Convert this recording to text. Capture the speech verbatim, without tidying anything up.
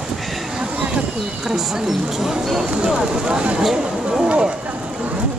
Такой красивенький.